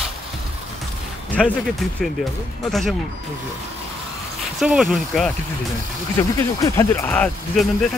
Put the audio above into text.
자연스럽게 드리프트 된대요. 다시 한번 보세요. 서버가 좋으니까 드리프트 되잖아요. 그죠? 그렇게 좀, 그래 반대로, 아, 늦었는데.